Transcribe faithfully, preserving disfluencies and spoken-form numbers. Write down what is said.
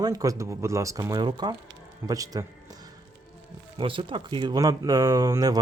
Маленька, ось, будь ласка, моя рука. Бачите? Ось отак. І вона е, не.